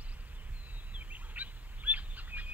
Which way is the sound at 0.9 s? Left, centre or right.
Right.